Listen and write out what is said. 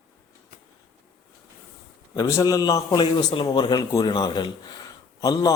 நபி ஸல்லல்லாஹு அலைஹி வஸல்லம் அவர்கள் கூறினார்கள், அல்லாஹ்.